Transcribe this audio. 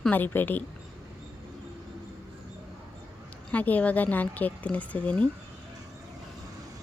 ಮರಿಬೇಡಿ. ಹಾಗೆ ಇವಾಗ ನಾನು ಕೇಕ್ ತಿನ್ನಿಸ್ತಿದ್ದೀನಿ.